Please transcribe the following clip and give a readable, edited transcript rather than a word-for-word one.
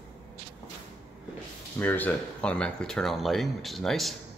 Mirrors that automatically turn on lighting, which is nice.